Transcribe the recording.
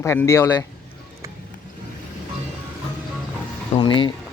แผ่นเดียวเลย ตรงนี้